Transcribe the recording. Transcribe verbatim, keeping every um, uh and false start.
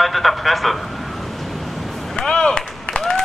Der Presse. Genau.